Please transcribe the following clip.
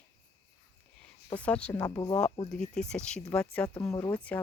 Посаджена була у 2020 році.